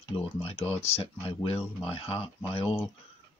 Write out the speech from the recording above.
Lord my God, set my will, my heart, my all.